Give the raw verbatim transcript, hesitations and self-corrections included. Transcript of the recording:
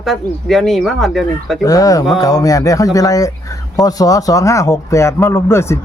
แต่เดี๋ยวนี้มาฮอดเดี๋ยวนี้ปัจจุบัน เออมันเก่าแม่นเด้เขาจะไปไล่พศสองห้าหกแปดมาลบด้วย